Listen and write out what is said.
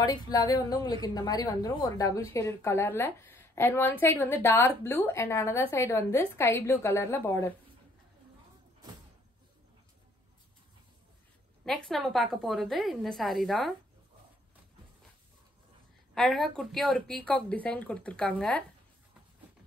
பாடி ஃபுல்லாகவே வந்து உங்களுக்கு இந்த மாதிரி வந்துடும், ஒரு டபுள் ஷேடட் கலரில். And one side வந்து dark blue and another side வந்து ஸ்கை ப்ளூ கலரில் பார்டர். நெக்ஸ்ட் நம்ம பார்க்க போகிறது இந்த சாரீ தான். அழகாக குட்டியாக ஒரு பீகாக் டிசைன் கொடுத்துருக்காங்க.